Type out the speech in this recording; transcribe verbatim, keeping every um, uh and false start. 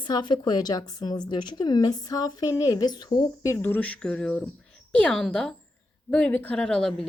Mesafe koyacaksınız diyor. Çünkü mesafeli ve soğuk bir duruş görüyorum. Bir anda böyle bir karar alabilir.